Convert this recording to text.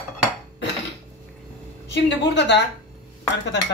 Şimdi burada da arkadaşlar.